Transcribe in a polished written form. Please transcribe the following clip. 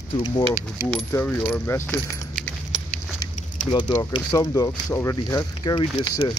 To more of a Boerentarier or a Mastiff blood dog. And some dogs already have carried this